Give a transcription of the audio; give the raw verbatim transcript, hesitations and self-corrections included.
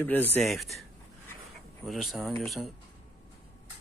Biraz zəifdir. Vurursan, görürsən.